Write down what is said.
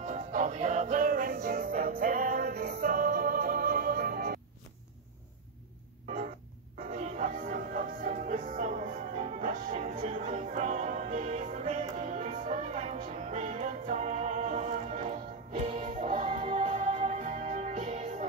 All the other engines, they'll tell you so. He huffs and puffs and whistles, rushing to and fro. He's the really useful engine we adore. He's the one, he's the